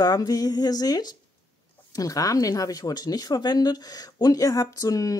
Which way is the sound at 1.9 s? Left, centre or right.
Left.